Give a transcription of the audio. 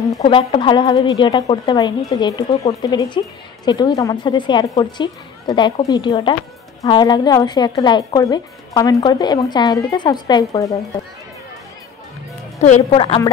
খুব একটা ভালোভাবে ভিডিওটা করতে পারিনি, তো যেটুকু করতে পেরেছি সেটুকুই তোমাদের সাথে শেয়ার করছি। তো দেখো, ভিডিওটা ভালো লাগলে অবশ্যই একটা লাইক করবে, কমেন্ট করবে এবং চ্যানেলটিকে সাবস্ক্রাইব করে দেবে। তো এরপর আমরা